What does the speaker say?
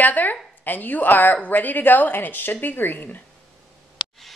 Together, and you are ready to go, and it should be green.